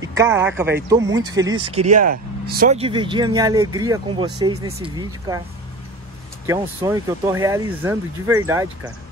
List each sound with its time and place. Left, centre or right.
0.0 s speech: centre
6.4 s speech: centre